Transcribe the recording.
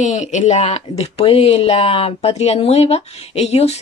Después de la Patria Nueva, ellos